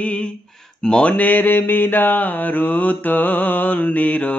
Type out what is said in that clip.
মনের মিনার উতল।